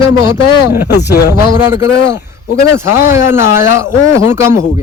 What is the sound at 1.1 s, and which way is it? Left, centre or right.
Speech, left.